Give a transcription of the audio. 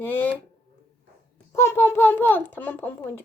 Ne? Pom pom pom pom. Tamam pomponcuk.